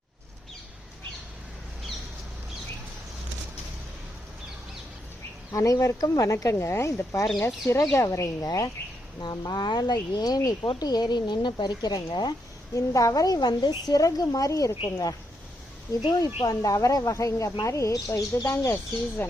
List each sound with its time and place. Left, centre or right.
5.5 s speech: left
8.4 s a woman's voice: left
9.2 s speech: left
10.8 s speech: left
12.7 s a woman's voice: left
14.0 s a woman's voice: left
16.0 s speech: left